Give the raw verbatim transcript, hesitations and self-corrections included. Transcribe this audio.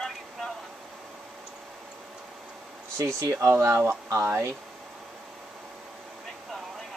C C O L I.